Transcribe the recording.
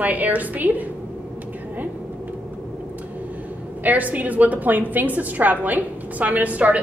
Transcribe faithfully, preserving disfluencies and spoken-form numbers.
My airspeed. Okay. Airspeed is what the plane thinks it's traveling. So I'm gonna start at